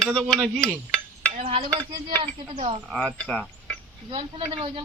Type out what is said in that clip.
কেটে দেবো নাকি? ভালো করে ছেঁচে আর কেটে দাও। আচ্ছা। জল ফেলে দেবো, জল।